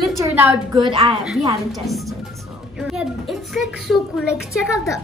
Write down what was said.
It turned out good. We haven't tested, so. Yeah, it's like so cool. Like check out the